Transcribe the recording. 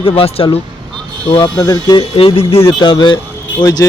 বাস চালু। তো আপনাদেরকে এই দিক দিয়ে যেতে হবে, ওই যে।